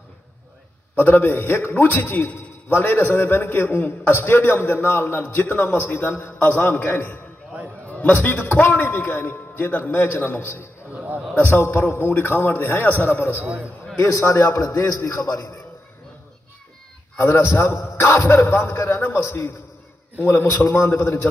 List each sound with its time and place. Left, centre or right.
0.9 s a man's voice: left
6.7 s a man's voice: left
8.7 s a man's voice: left
12.0 s a man's voice: left
13.9 s a man's voice: left
15.0 s a man's voice: left
15.2 s a man's voice: left
17.2 s a man's voice: left
20.2 s a man's voice: left
20.4 s a man's voice: left
20.9 s a man's voice: left